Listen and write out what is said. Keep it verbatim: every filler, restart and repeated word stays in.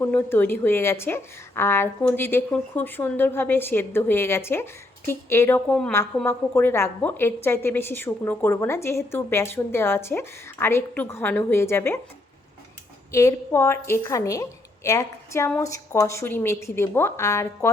তৈরি হয়ে গেছে। আর কুঁদরি দেখুন খুব সুন্দরভাবে সেদ্ধ হয়ে গেছে। ঠিক এরকম মাখো মাখো করে রাখবো, এর চাইতে বেশি শুকনো করব না, যেহেতু বেসন দেওয়া আছে আর একটু ঘন হয়ে যাবে। এরপর এখানে এক চামচ কসুরি মেথি দেব। আর।